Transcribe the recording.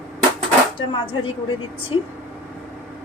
আঁচটা মাঝারি করে দিচ্ছি।